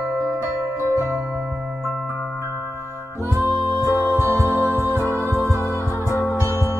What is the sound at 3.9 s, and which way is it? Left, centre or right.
Music, left.